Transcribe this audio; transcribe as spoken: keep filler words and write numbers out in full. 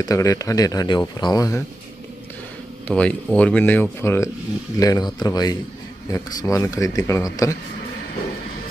तगड़े ठाडे ठाडे ऑफर आवा हैं। तो भाई और भी नए ऑफर लेने खातर भाई या सामान खरीदी करने खातर।